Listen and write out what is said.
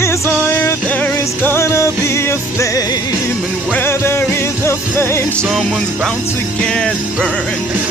Desire, there is gonna be a flame, and where there is a flame, someone's bound to get burned.